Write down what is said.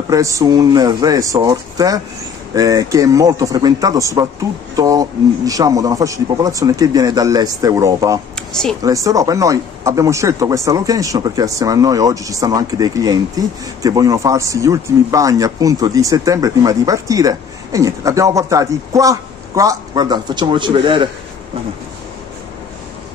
Presso un resort che è molto frequentato soprattutto, diciamo, da una fascia di popolazione che viene dall'est Europa. Sì. L'est Europa, e noi abbiamo scelto questa location perché assieme a noi oggi ci stanno anche dei clienti che vogliono farsi gli ultimi bagni appunto di settembre prima di partire, e niente, li abbiamo portati qua, guardate, facciamoci vedere.